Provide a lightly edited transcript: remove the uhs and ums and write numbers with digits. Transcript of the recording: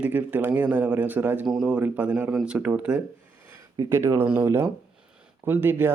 തിളങ്ങിയെന്ന് തന്നെ പറയാം. സിറാജ് 3 ഓവറിൽ 16 റൺസ് ഇട്ട് കൊടുത്ത് വിക്കറ്റുകളൊന്നുമില്ല. കുൽദീപ്.